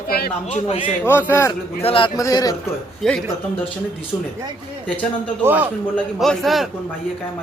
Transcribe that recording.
नामचीन व्हायचं आहे म्हणून तो हो, सर. चला, सगळे गुन्हेगारी कृत्य आतमध्ये ये रे. ये करतोय हे इकडे. प्रथम दर्शनी दिसून येत. त्याच्यानंतर तो हो. वॉचमॅन बोलला की मला इकडचा हो, सर. कोण भाई आहे काय.